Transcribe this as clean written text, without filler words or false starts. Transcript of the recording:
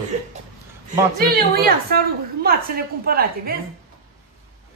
Mațele Zile o ia, s-au mațele cumpărate, vezi?